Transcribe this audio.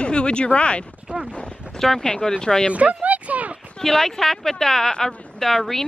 Who would you ride? Storm. Storm can't go to Trillium. Storm likes hack. He likes hack, but the arena.